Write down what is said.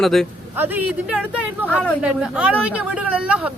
അത് ഇതിന്റെ അടുത്തായിരുന്നു ഹബ് ഉണ്ടായിരുന്നത്. ആളൊഴിഞ്ഞ വീടുകളെല്ലാം ഹബ്.